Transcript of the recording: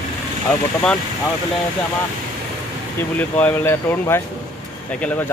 আৰু বৰ্তমান আৰু এইফালে আছে আমাৰ কি বুলি কয় বোলে তৰুণ ভাই, একেলগে।